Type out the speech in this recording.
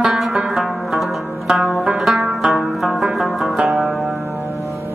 (no speech)